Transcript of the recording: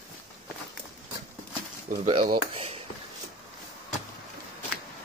With a bit of luck.